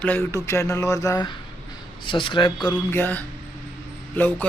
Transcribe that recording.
आपल्या यूट्यूब चॅनलवर जा, सबस्क्राईब करून घ्या लवकर.